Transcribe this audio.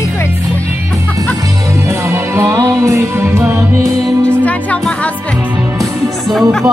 Secrets. And I'm a long way from loving. Just don't tell my husband. So far.